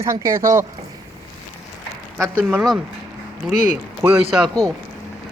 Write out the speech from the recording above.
상태에서 놔두면은 물이 고여 있어갖고.